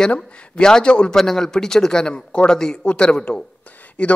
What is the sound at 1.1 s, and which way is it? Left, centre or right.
Speech, centre.